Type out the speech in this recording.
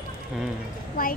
White.